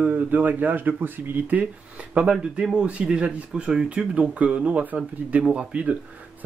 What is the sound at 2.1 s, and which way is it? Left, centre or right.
Speech, centre.